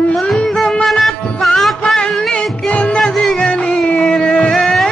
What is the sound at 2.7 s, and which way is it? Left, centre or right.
Music, left.